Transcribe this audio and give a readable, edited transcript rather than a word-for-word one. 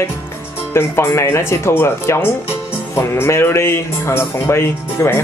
Từng phần này nó sẽ thu là trống, phần melody hoặc là phần bass. Các bạn.